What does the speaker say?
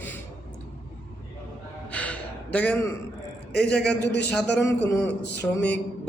দেখেন, এই জায়গায় যদি সাধারণ কোনো শ্রমিক।